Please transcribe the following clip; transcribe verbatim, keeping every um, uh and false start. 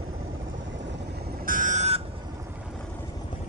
(no speech)